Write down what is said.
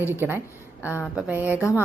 ഇരിക്കണേ. അപ്പോൾ വേഗം.